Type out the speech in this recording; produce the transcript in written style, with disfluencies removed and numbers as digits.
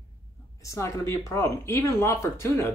It's not going to be a problem. Even La Fortuna,